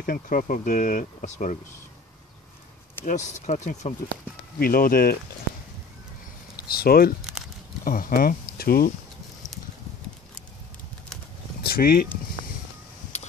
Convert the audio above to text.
Second crop of the asparagus. Just cutting from below the soil. 2, 3.